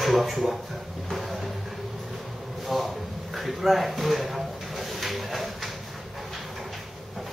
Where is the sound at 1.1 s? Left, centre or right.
Centre.